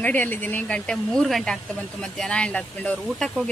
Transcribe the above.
ಅಂಗಡಿಯಲ್ಲಿದ್ದೀನಿ. ಗಂಟೆ 3 ಗಂಟೆ ಆಗ್ತಾ ಬಂತು ಮಧ್ಯಾಹ್ನ. ಆ್ಯಂಡ್ ಹಸ್ಬೆಂಡ್ ಅವ್ರು ಊಟಕ್ಕೆ ಹೋಗಿ.